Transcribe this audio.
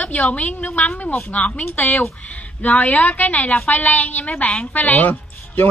Ướp vô miếng nước mắm, miếng bột ngọt, miếng tiêu. Rồi á, cái này là khoai lang nha mấy bạn, khoai lang.